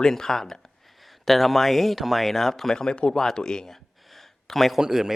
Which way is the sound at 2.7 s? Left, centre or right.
Left.